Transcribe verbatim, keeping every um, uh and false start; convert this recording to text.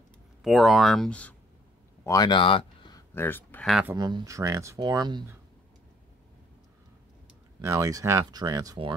Four arms. Why not? There's half of them transformed. Now he's half transformed.